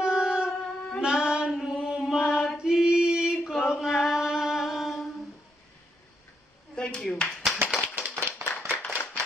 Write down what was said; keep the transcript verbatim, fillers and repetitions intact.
Nanu mati konga. Thank you.